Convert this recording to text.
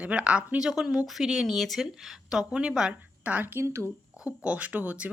এবার আপনি যখন মুখ ফিরিয়ে নিয়েছেন তখন এবার তার কিন্তু খুব কষ্ট হচ্ছে।